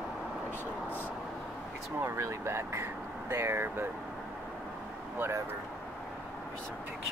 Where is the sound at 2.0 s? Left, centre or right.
Right.